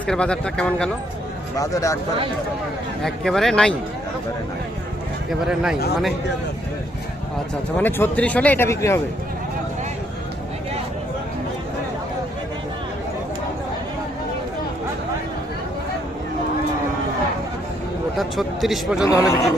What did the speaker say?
আজকের বাজারটা কেমন গেল? বাজার একবারে একেবারে নাই, একেবারে নাই মানে। আচ্ছা আচ্ছা, মানে 36 হলে এটা বিক্রি হবে। ওটা 36 পর্যন্ত হলে বিক্রি।